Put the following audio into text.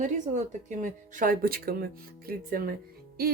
Нарізала такими шайбочками, кільцями. І